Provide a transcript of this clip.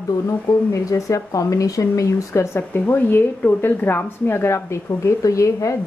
दोनों को मेरे जैसे आप कॉम्बिनेशन में यूज़ कर सकते हो। ये टोटल ग्राम्स में अगर आप देखोगे तो ये है।